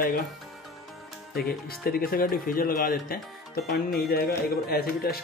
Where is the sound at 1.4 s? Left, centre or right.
Left.